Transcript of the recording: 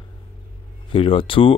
Video 2.